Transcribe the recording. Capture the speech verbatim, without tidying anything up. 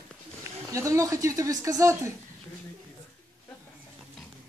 Я давно хотів тобі сказати.